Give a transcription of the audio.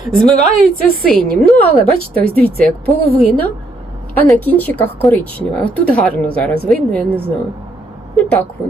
Змиваються синім. Ну, але бачите, ось дивіться, як половина, а на кінчиках коричневе. Тут гарно зараз видно, я не знаю. Ну так воно.